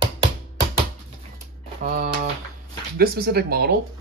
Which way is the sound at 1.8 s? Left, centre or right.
Right.